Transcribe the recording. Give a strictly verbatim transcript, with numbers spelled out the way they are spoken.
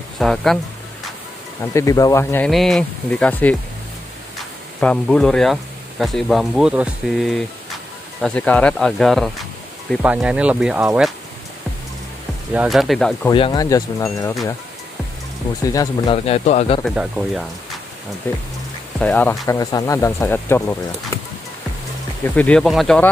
Usahakan nanti di bawahnya ini dikasih bambu lur ya, kasih bambu terus dikasih karet agar pipanya ini lebih awet ya, agar tidak goyang aja sebenarnya lur ya. Fungsinya sebenarnya itu agar tidak goyang. Nanti saya arahkan ke sana dan saya cor lur ya. Oke, video pengecoran.